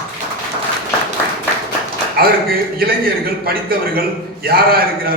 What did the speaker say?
அதற்கு இளைஞர்கள், படித்தவர்கள் யாரா இருக்கிறார்கள்?